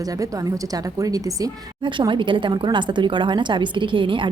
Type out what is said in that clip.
যাবে। তো আমি হচ্ছে চাটা করে নিতেছি। এক সময় বিকেলে তেমন কোনো নাস্তা তৈরি করা হয় না, চা বিস্কিটই খেয়ে নিই। আর